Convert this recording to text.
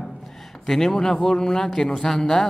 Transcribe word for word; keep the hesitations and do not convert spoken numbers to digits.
Tenemos la fórmula que nos han dado.